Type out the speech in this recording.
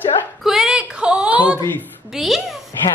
Quit it cold? Cold beef. Beef?